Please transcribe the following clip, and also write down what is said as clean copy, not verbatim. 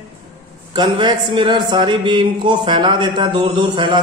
Convex mirror सारी beam को फैला देता है, दूर दूर फैला।